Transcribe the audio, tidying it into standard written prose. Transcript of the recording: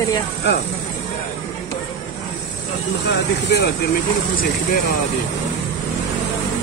هذه كبيرة دير 250، كبيرة هذه.